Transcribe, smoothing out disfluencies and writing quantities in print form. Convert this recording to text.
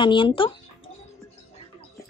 Entrenamiento.